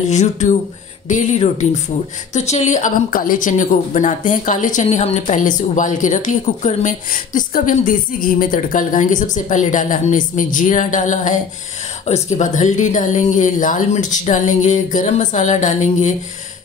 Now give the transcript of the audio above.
YouTube daily routine food. तो चलिए अब हम काले चने को बनाते हैं। काले चने हमने पहले से उबाल के रख लिए कुकर में, तो इसका भी हम देसी घी में तड़का लगाएंगे। सबसे पहले डाला हमने इसमें जीरा डाला है और उसके बाद हल्दी डालेंगे, लाल मिर्च डालेंगे, गरम मसाला डालेंगे।